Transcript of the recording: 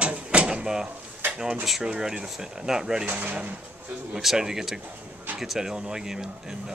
I'm just really ready to not ready. I mean, I'm excited to get to that Illinois game and.